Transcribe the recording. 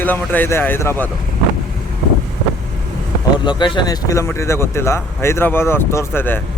Kilometre ಇದೆ ಹೈದ್ರಾಬಾದು. ಅವ್ರ location ಎಷ್ಟು ಕಿಲೋಮೀಟ್ರ್ ಇದೆ ಗೊತ್ತಿಲ್ಲ, ಹೈದ್ರಾಬಾದು ಅಷ್ಟು ತೋರಿಸ್ತಾ ಇದೆ.